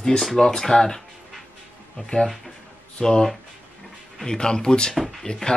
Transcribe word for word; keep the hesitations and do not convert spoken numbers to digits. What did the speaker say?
D slot card. Okay, so you can put a card.